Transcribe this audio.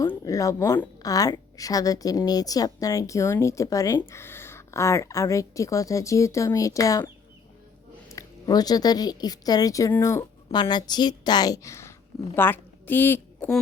লবণ আর সাদা তেল নিয়েছি, আপনারা ঘিও নিতে পারেন। আর আরও একটি কথা, যেহেতু আমি এটা রোজাদারের ইফতারের জন্য বানাচ্ছি, তাই বাড়তি।